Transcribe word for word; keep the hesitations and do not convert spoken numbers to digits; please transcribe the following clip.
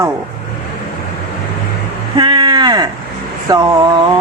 ห้า สอง